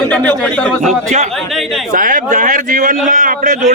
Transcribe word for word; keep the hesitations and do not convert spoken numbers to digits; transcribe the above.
મુખ્ય સાહેબ, જાહેર જીવનમાં આપણે જોડે.